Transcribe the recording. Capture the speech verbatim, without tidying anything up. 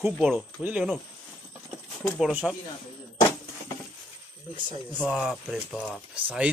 খুব বড়, বুঝলি অনুপ, খুব বড় সাপ। বাপ রে বাপ, সাইজ।